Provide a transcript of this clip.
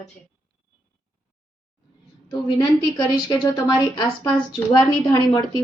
છે. તો વિનંતી કરીશ કે જો તમારી આસપાસ જુવારની ધાણી મળતી